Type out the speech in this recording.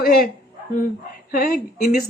Eh. Inis.